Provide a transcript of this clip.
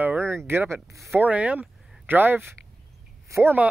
We're gonna get up at 4 a.m., drive 4